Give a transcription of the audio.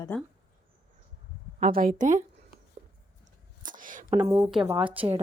కదా, అవైతే మనం ఊరికే వాష్ చేయడం.